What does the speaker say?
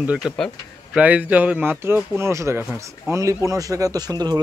সুন্দর একটা পার। প্রাইসটা হবে মাত্র 1500 টাকা ফ্রেন্ডস, অনলি 1500 টাকা। তো সুন্দর।